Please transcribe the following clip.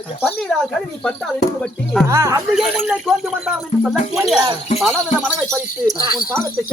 பன்னீரால் கழுவி பட்டால் இழுத்து வட்டி மல்லிகை முல்லை கோந்து மந்தாரம் என்று சொல்லக்கூடிய பலவித மலரை பறித்து உன் பாதத்தை.